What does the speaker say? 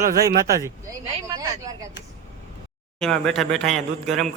જય માતાજી. જય માતાજી. એમાં બેઠા બેઠા અહીંયા દૂધ ગરમ.